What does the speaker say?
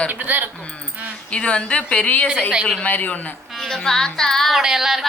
இப்படிதான் இருக்கும். இது வந்து பெரிய சைக்கிள் மாதிரி ஒண்ணு. இத பார்த்தா கூடையெல்லாம் இருக்கு.